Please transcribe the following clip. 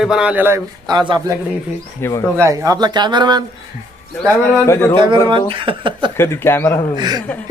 पण आलेला आहे आज आपल्याकडे इथे. हे बघा. तो काय आपला कॅमेरामॅन, कॅमेरामॅन. कधी रोल कॅमेरामॅन. करतो, कधी कॅमेरा.